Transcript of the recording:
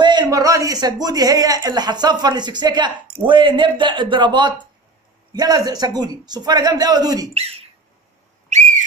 والمرة دي سجودي هي اللي هتصفر لسكسكه ونبدا الضربات. يلا سجودي، صفارة جامدة قوي يا دودي.